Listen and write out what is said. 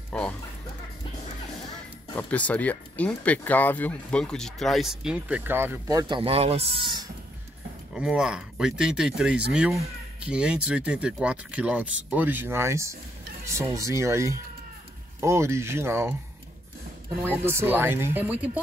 Ó, tapeçaria impecável, banco de trás impecável, porta-malas. Vamos lá, 83.584 quilômetros originais. Sonzinho aí original. Não é, doutora? É muito importante.